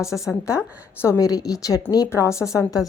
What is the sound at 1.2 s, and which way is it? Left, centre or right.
Speech, left.